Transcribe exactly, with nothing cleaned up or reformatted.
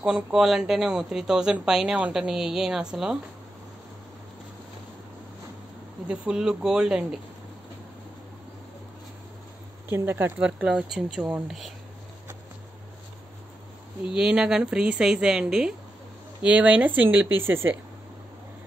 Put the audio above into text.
కొనుక్కోవాలంటేనే three thousand పైనే ఉంటుంది అయినా అసలు. ఇది ఫుల్ గోల్డ్ అండి. కింద కట్ వర్క్లో వచ్చింది చూడండి. అయినా కానీ ఫ్రీ సైజే అండి, ఏవైనా సింగిల్ పీసెసే.